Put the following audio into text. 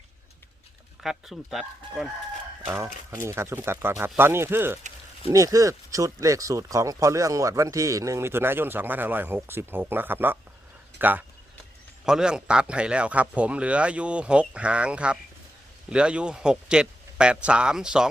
คัดซุ่มตัดก่อน เอานี่ครับซุ่มตัดก่อนครับ ตอนนี้คือ นี่คือชุดเลขสูตรของพอเรื่องงวดวันที่1มิถุนายน2566นะครับเนาะ กะ พอเรื่องตัดให้แล้วครับ ผมเหลืออยู่6หางครับ เหลืออยู่6 7 8 3 2